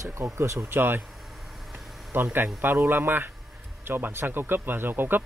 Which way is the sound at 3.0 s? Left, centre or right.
Right.